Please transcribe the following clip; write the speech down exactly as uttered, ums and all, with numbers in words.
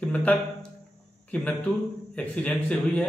की मृतक की मृत्यु एक्सीडेंट से हुई है।